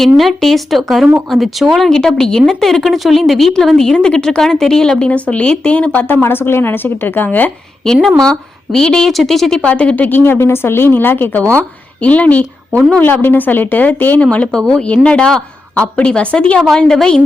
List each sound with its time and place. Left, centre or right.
0.0 s a woman's voice: centre
5.0 s speech: left
6.2 s a woman's voice: left
8.0 s a woman's voice: centre
9.1 s speech: centre
9.6 s a woman's voice: left
10.3 s a woman's voice: left
12.0 s a woman's voice: left
13.0 s a woman's voice: left
14.3 s speech: left
16.6 s a woman's voice: centre